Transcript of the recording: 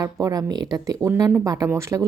তারপর আমি এটাতে অন্যান্য বাটা মশলাগুলো।